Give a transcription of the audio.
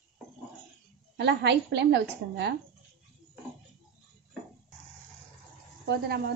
நல்லா ஹை ஃப்ளேமில் வச்சுக்கோங்க. இப்போ வந்து நம்ம